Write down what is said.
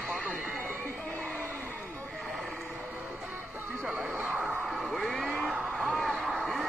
发动。接下来为。